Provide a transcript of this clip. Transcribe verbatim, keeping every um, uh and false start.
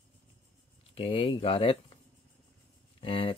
Okay, got it. And